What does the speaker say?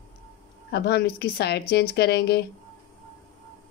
अब हम इसकी साइड चेंज करेंगे।